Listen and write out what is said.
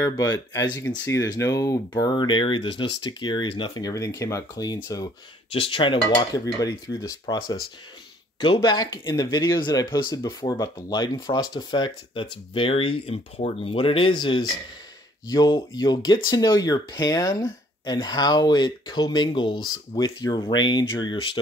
But as you can see, there's no burned area, there's no sticky areas, nothing. Everything came out clean. So just trying to walk everybody through this process. Go back in the videos that I posted before about the Leidenfrost effect. That's very important. What it is, is you'll get to know your pan and how it commingles with your range or your stove.